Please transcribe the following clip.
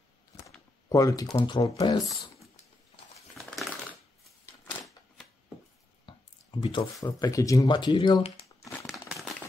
Quality control pass, a bit of packaging material.